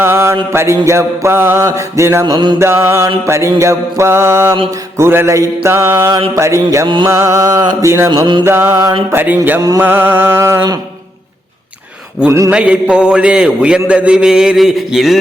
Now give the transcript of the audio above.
படிங்கப்பா, தினமும் தான் படிங்கப்பா. குரலைத்தான் படிங்கம்மா, தினமும் தான் படிங்கம்மா. உண்மையைப் போலே உயர்ந்தது வேறு.